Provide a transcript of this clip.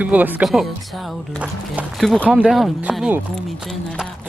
Tubu, let's go. Tubu, calm down. Tubu.